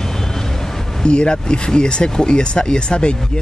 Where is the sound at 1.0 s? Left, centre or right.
Left.